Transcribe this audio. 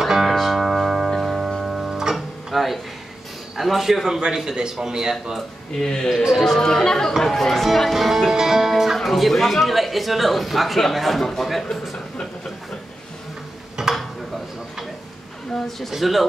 Right. I'm not sure if I'm ready for this one yet, but... Yeah. You can have a practice. Can you pass me, like, it's a little... Actually, I may have it in my pocket. I've got this in my pocket. No, it's just... There's a little